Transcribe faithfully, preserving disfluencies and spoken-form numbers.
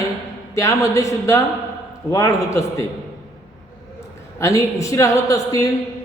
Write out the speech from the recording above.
त्यामध्ये सुद्धा वाढ होत असते आणि उशिरा होत असतील.